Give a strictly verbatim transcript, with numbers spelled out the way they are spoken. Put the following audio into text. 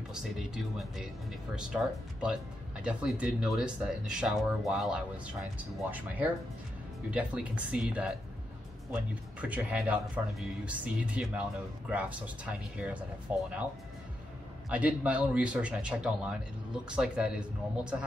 People say they do when they when they first start, but I definitely did notice that in the shower while I was trying to wash my hair, you definitely can see that when you put your hand out in front of you, you see the amount of grafts, those tiny hairs that have fallen out. I did my own research and I checked online. It looks like that is normal to happen.